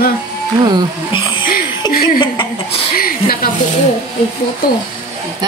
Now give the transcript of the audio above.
Nakabuo og puto.